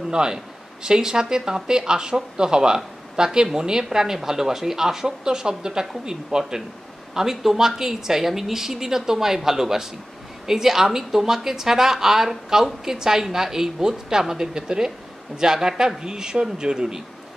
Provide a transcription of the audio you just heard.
নয়, সেই সাথে তাতে আসক্ত হওয়া, তাকে মনে প্রাণে ভালোবাসা। এই আসক্ত শব্দটা খুব ইম্পর্টেন্ট। আমি তোমাকেই চাই, আমি নিশিদিনও তোমায় ভালোবাসি। এই যে আমি তোমাকে ছাড়া আর কাউকে চাই না, এই বোধটা আমাদের ভেতরে জাগাটা ভীষণ জরুরি।